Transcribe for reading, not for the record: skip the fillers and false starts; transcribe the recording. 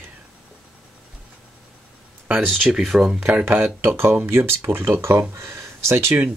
Right, this is Chippy from CarryPad.com, umbcportal.com. Stay tuned.